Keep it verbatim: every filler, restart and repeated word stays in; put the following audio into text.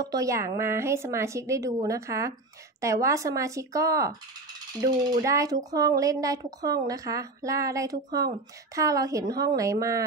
กตัวอย่างมาให้สมาชิกได้ดูนะคะ แต่ว่าสมาชิกก็ ดูได้ทุกห้องเล่นได้ทุกห้องนะคะ ล่าได้ทุกห้อง ถ้าเราเห็นห้องไหนมา